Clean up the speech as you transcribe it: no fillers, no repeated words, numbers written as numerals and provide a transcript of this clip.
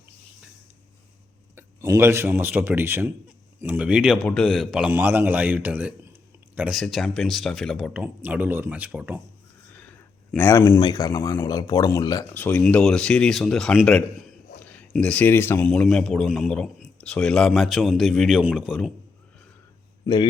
உங்கள் Siva master prediction. நம்ம video போட்டு பல மாதங்கள் ஆகிவிட்டது. கடைசி சாம்பியன்ஸ் ட்ராஃபியில் போட்டோம், நடுவில் ஒரு மேட்ச் போட்டோம். நேரமின்மை காரணமாக நம்மளால் போட முடியல. ஸோ இந்த ஒரு சீரீஸ் வந்து 100, இந்த சீரீஸ் நம்ம முழுமையாக போடுவோம் நம்புகிறோம். ஸோ எல்லா மேட்சும் வந்து வீடியோ உங்களுக்கு வரும். இந்த.